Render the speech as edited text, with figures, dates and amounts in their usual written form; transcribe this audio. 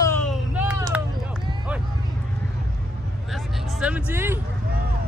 No! That's 17?